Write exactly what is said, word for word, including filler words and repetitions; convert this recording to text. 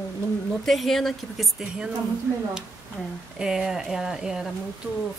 no, no terreno aqui, porque esse terreno Tá muito melhor. É. É, era, era muito.